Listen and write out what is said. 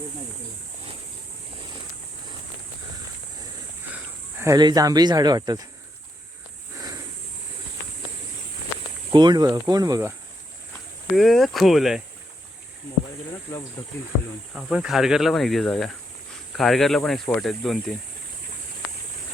ह्याला जांभळी झाडं वाटतात. कोण बघा, कोण बघा, खोल आहे. मोबाईल गेला ना तुला ढकलीन खालून. आपण खारघरला पण एक दिवस जाऊया. खारघरला पण एक स्पॉट आहेत दोन तीन.